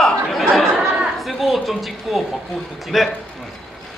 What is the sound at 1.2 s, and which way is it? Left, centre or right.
A woman's voice, centre.